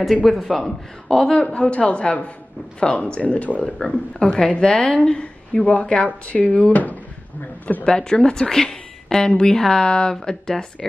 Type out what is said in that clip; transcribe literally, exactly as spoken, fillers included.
With a phone. All the hotels have phones in the toilet room. Okay, then you walk out to the bedroom. That's okay. And we have a desk area.